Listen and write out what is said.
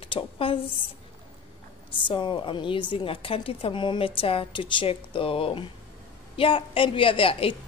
Toppers. So I'm using a candy thermometer to check the, yeah, and we are there.